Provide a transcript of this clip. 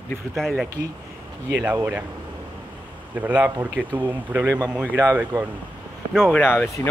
Disfrutar el aquí y el ahora. De verdad, porque tuvo un problema muy grave con... No grave, sino